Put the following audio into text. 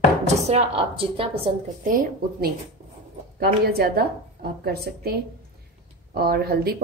जिस तरह आप जितना पसंद करते हैं उतनी, कम या ज़्यादा आप कर सकते हैं। और हल्दी।